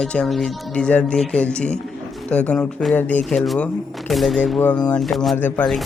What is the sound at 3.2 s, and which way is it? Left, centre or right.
Speech, centre.